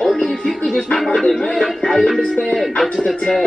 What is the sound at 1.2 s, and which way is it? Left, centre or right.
Speech, centre.